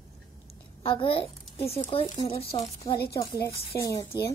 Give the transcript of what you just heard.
अगर किसी को मतलब सॉफ्ट वाली चॉकलेट्स चाहिए होती है।